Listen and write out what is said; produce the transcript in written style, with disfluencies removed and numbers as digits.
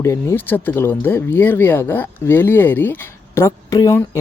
நீர்ச்சத்துக்கள் வந்து வியர்வையாக வெளியேறி ட்ரக்ட்ரியோன்.